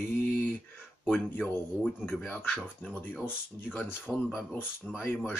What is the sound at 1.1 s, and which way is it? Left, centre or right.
Speech, left.